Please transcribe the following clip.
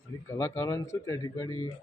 आणि कलाकारांचं त्या ठिकाणी.